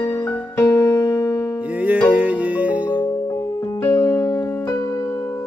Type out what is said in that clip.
Yeah.